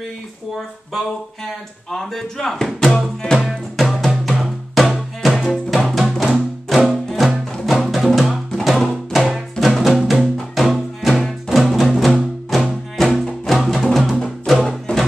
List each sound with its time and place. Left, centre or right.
1.9 s speech: centre
3.4 s music: centre
14.9 s music: left